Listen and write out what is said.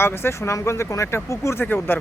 গেছে সুনামগঞ্জে কোনো একটা পুকুর থেকে উদ্ধার।